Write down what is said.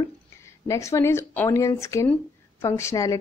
Next one is onion skin functionality.